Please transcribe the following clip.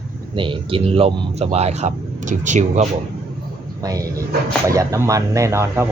นี่กินลมสบายครับ ชิวๆครับผม ไม่ประหยัดน้ำมันแน่นอนครับ